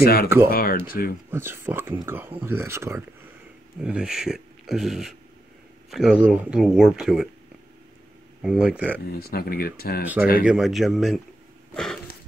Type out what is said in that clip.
Out of the card too. Let's fucking go. Look at that card. Look at this shit. It's got a little warp to it. I don't like that. Yeah, it's not gonna get a 10 out of 10. It's not gonna get my gem mint.